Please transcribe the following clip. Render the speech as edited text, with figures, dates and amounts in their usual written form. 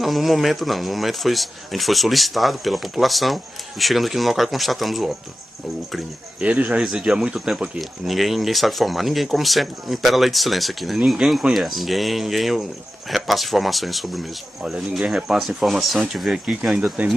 Não, no momento não. No momento a gente foi solicitado pela população e chegando aqui no local constatamos o óbito, o crime. Ele já residia há muito tempo aqui? Ninguém sabe informar. Ninguém, como sempre, impera a lei de silêncio aqui, né? Ninguém conhece. Ninguém repassa informações sobre o mesmo. Olha, ninguém repassa informação. A gente vê aqui que ainda tem